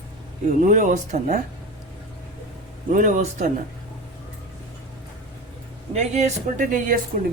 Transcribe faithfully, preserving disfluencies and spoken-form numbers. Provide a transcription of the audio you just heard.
ఇగో నూనె పోస్తున్నా, నూనె పోస్తున్నా. నెయ్యి వేసుకుంటే నెయ్యి వేసుకోండి.